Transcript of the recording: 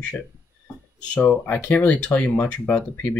So I can't really tell you much about the PB.